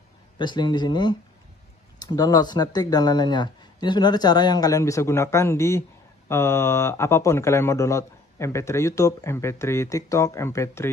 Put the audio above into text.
Paste link di sini, download Snaptik dan lain-lainnya. Ini sebenarnya cara yang kalian bisa gunakan di apapun kalian mau download MP3 YouTube, MP3 TikTok, MP3